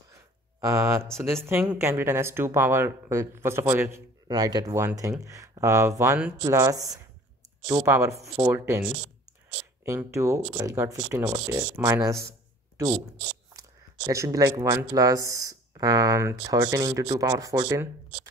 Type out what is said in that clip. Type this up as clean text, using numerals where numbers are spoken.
So this thing can be written as 2 power, well, first of all, let's write that one thing, 1 plus 2 power 14 into, well, you got 15 over there, minus 2. That should be like 1 plus 13 into 2 power 14.